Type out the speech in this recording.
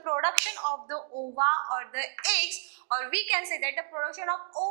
Production of the ova or the eggs, or we can say that the production of